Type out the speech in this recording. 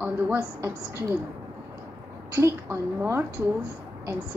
On the WhatsApp screen. Click on More Tools and